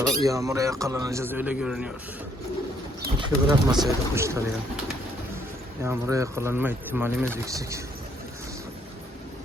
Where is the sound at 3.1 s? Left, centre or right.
Centre.